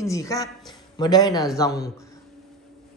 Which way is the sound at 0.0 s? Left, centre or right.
Centre.